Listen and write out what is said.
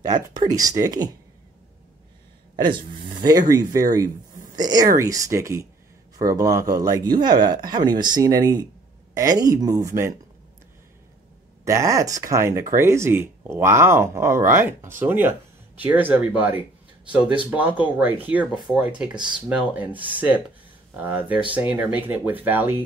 That's pretty sticky. That is very, very, very sticky for a Blanco. Like, you haven't even seen any movement. That's kind of crazy. Wow. All right. Asunya. Cheers, everybody. So this Blanco right here, before I take a smell and sip, they're saying they're making it with Valley